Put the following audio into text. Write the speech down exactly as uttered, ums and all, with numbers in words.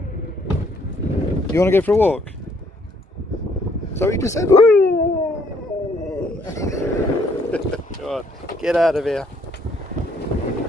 You wanna go for a walk? Is that what you just said? Come on, get out of here.